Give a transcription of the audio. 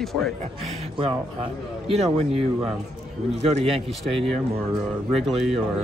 For it? Well, you know, when you go to Yankee Stadium or Wrigley or